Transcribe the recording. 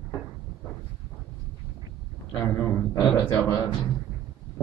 Ah, no. Ahora te va a pagar.